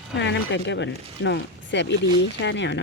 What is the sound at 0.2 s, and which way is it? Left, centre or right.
Speech, left.